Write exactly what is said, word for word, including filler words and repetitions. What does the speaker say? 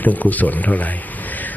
เรื่องกุศลเท่าไหร่